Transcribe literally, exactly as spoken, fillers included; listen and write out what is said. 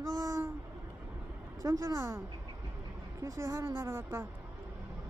몽아, 점순아, 기수야 하늘 날아갔다.